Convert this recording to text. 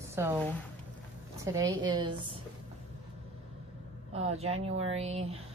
So today is January.